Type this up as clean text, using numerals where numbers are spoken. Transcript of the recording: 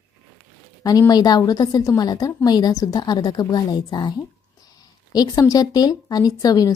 आणि मैदा आवडत असेल तुम्हाला तर मैदासुद्धा अर्धा कप घालायचा आहे. 1 चमचा तेल आणि चवीनुसार.